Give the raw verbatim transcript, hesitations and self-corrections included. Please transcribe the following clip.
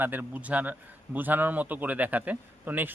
আপনাদের বুঝার বোঝানোর মতো করে দেখাতে। তো নেক্সট।